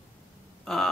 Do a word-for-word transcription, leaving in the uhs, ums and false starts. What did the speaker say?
Uh,